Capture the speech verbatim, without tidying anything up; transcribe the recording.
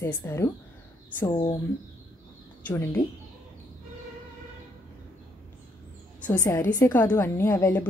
చేస్తారు. సో చూడండి, సో శారీసే కాదు అన్నీ అవైలబుల్.